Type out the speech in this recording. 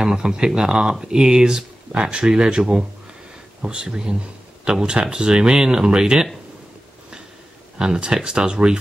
Camera can pick that up, is actually legible. Obviously we can double tap to zoom in and read it, and the text does.